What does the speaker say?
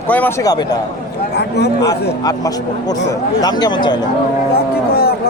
কয় মাসে গাব এটা? 8 মাস পড়ছে। দাম কেমন চাইলে?